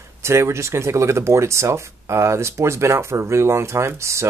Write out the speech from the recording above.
Today we're just going to take a look at the board itself. This board's been out for a really long time, so